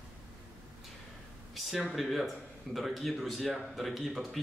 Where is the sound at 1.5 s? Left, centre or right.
Centre.